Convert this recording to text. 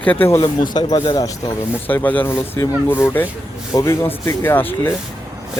খেতে হলে মুসাই বাজারে আসতে হবে। মুসাই বাজার হলো শ্রীমঙ্গল রোডে, হবিগঞ্জ থেকে আসলে।